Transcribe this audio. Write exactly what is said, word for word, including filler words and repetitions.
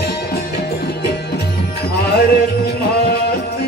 आरती मात.